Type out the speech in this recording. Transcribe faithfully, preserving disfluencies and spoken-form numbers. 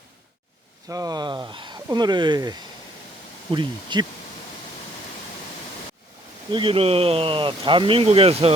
자, 오늘의 우리 집. 여기는 대한민국에서.